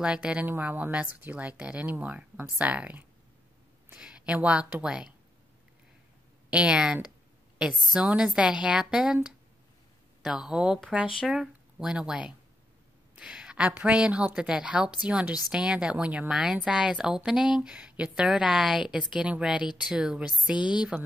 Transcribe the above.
Like that anymore. I won't mess with you like that anymore. I'm sorry. And walked away. And as soon as that happened, the whole pressure went away. I pray and hope that that helps you understand that when your mind's eye is opening, your third eye is getting ready to receive a